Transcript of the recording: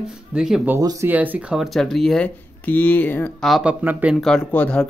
देखिए, बहुत सी ऐसी खबर चल रही है कि आप अपना पैन कार्ड को आधार।